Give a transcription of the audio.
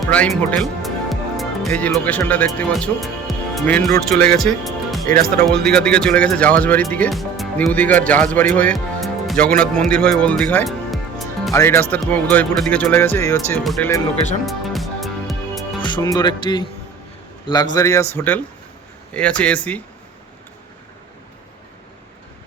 Prime hotel. এই যে লোকেশনটা দেখতে পাচ্ছ, মেন রোড চলে গেছে, এই রাস্তাটা ওল্ড দীঘার দিকে চলে গেছে, জাহাজবাড়ির দিকে, নিউ দীঘার জাহাজবাড়ি হয়ে জগন্নাথ মন্দির হয়ে ওল্ড দীঘায়। আর এই রাস্তাটা তোমার উদয়পুরের দিকে চলে গেছে। এই হচ্ছে হোটেলের লোকেশন, সুন্দর একটি লাক্সারিয়াস হোটেল। এই আছে এসি।